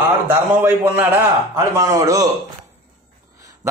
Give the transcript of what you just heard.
ఆడు ధర్మం వైపు ఉన్నాడా ఆడు మనోడు.